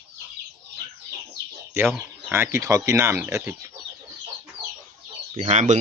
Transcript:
เดี๋ยวหากินข้าวกินน้ำ เดี๋ยวสิไปหาเบิ่ง